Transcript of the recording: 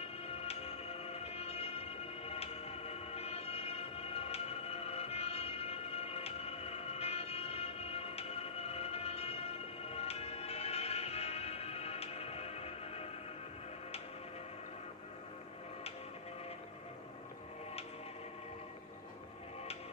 (no speech)